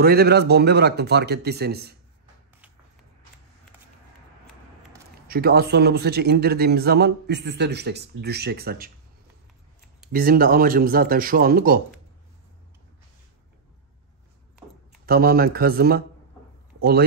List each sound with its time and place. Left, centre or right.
0.0 s a man's voice: right
5.3 s a man's voice: right
10.1 s a man's voice: right
15.0 s a man's voice: right